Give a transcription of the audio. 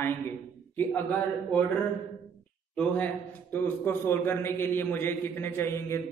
आएंगे कि अगर ऑर्डर 2 है तो उसको सोल्व करने के लिए मुझे कितने चाहिएंगे?